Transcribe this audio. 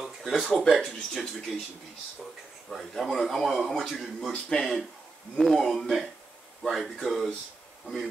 Okay, let's go back to this gentrification piece. Okay. Right. I want you to expand more on that, right? Because I mean,